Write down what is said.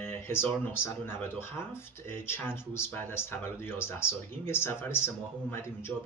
1997، چند روز بعد از تولد 11 سالگیم، یه سفر 3 ماهه اومدیم اینجا.